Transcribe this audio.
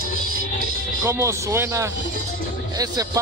Cómo suena ese.